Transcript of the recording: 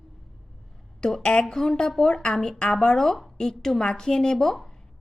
তো 1 ঘন্টা পর আমি আবারও একটু মাখিয়ে নেব।